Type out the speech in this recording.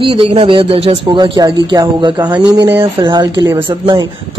ये देखना बेहद दिलचस्प होगा कि आगे क्या होगा कहानी में नया। फिलहाल के लिए बस इतना ही।